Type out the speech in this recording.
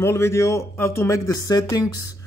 Small video how to make the settings.